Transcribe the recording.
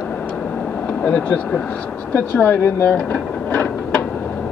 And it just fits right in there.